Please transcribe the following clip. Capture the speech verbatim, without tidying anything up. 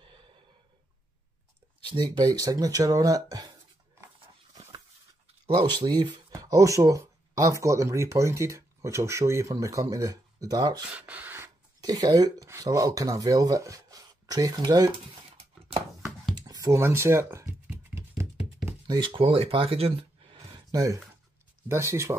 Snakebite signature on it. Little sleeve. Also, I've got them repointed, which I'll show you when we come to the, the darts. Take it out, it's a little kind of velvet tray comes out. Foam insert. Nice quality packaging. Now, this is what